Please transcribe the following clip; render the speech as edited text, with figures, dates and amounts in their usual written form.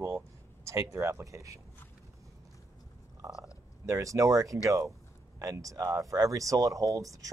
Will take their application. There is nowhere it can go, and for every soul it holds, the